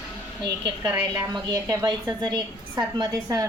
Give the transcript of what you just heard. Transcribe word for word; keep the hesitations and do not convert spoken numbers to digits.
एक एक करायला. मग एका बाईचं जर एक साथमध्ये स.